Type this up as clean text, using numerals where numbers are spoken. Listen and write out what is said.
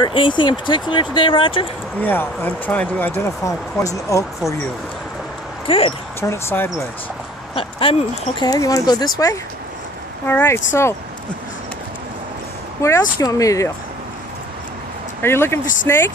Anything in particular today, Roger? Yeah, I'm trying to identify poison oak for you. Good. Turn it sideways. I'm okay. You want to go this way? All right, so what else do you want me to do? Are you looking for snakes?